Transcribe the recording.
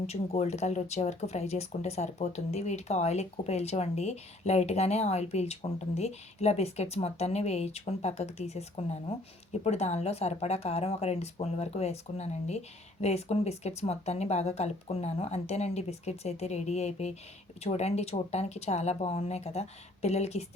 కొంచెం gold colour వచ్చే వరకు ఫ్రై చేసుకుంటే సరిపోతుంది. వీటికి ఆయిల్ ఎక్కువ పీల్చవండి, లైట్గానే ఆయిల్ పీల్చుకుంటుంది. ఇలా బిస్కెట్స్ మొత్తాన్ని వేయించుకుని పక్కకు తీసేసుకున్నాను. ఇప్పుడు దానిలో సరిపడా కారం ఒక 2 స్పూన్ల వరకు వేసుకున్నానండి. వేసుకుని బిస్కెట్స్ మొత్తాన్ని బాగా కలుపుకున్నాను. అంతేనండి, బిస్కెట్స్ అయితే రెడీ అయిపోయి చూడండి, చూడటానికి చాలా బాగున్నాయి కదా. పిల్లలకి ఇస్తే.